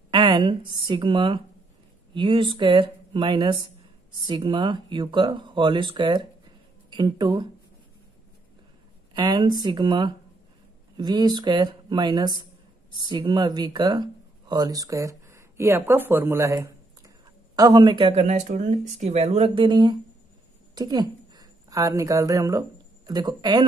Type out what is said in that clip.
N sigma u square minus sigma u का whole square into N sigma v square minus sigma v का whole square. ये आपका formula है। अब हमें क्या करना है स्टूडेंट, इसकी वैल्यू रख देनी है, ठीक है। आर निकाल रहे हैं हम लोग, देखो एन।